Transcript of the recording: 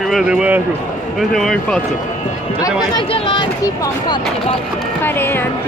Uite mai în față. Hai să mergem la Antifa, în parc, ceva. Care e Antifa?